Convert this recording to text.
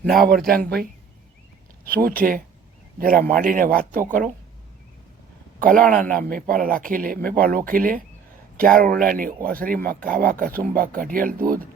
ના વરજાંગભાઈ, શું છે જરા માંડીને વાત તો કરો. કલાણાના મેપા લોખીલે ચાર ઓરડાની ઓસરીમાં કાવા કસુંબા કઢિયલ દૂધ.